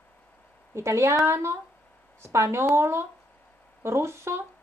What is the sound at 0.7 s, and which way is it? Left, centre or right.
A woman's voice, right.